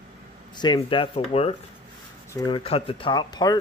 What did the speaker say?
Same depth will work. So we're going to cut the top part.